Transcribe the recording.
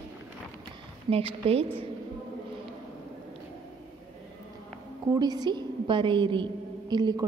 Next page, ಕೂಡಿಸಿ ಬರೆಯಿರಿ. ಇಲ್ಲಿ.